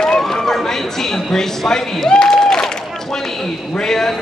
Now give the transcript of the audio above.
Number 19, Grace Spivey. 20, Rhea.